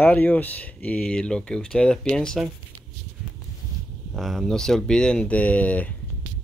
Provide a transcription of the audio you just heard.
Y lo que ustedes piensan. No se olviden de